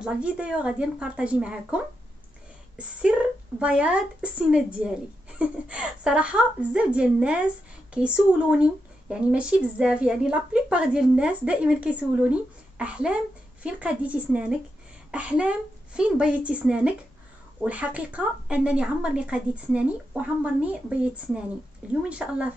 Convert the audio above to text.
La vidéo غادي ن partager معكم سر بياض السنات ديالي. صراحة بزاف ديال الناس كيسولوني، يعني ماشي بزاف، يعني la plupart ديال الناس دائما كيسولوني: أحلام فين قاديتي سنانك، أحلام فين بيضتي سنانك؟ والحقيقة انني عمرني قاديت سناني وعمرني بيضت سناني. اليوم ان شاء الله.